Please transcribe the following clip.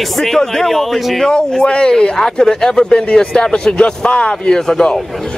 Because there will be no way I could have ever been the establishment just 5 years ago.